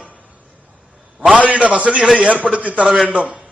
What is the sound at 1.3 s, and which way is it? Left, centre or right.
A man's voice, right.